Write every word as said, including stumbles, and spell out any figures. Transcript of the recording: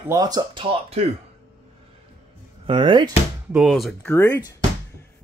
Lots up top too. All right, those are great.